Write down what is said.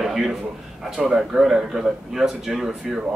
Beautiful. I told that girl that, and the girl's like, you know, that's a genuine fear of all.